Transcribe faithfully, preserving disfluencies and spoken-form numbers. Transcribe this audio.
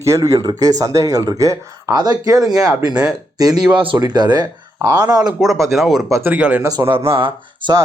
கேள்விகள் இருக்குது, சந்தேகங்கள் இருக்குது, அதை கேளுங்க அப்படின்னு தெளிவாக சொல்லிட்டாரு. ஆனாலும் கூட பார்த்தீங்கன்னா ஒரு பத்திரிகையாளர் என்ன சொன்னார்னா, சார்.